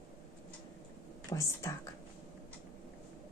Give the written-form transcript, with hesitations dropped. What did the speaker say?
Ось так.